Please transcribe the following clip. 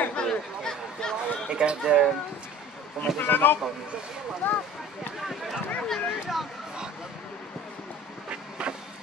Ik heb de... Voor mij is dat.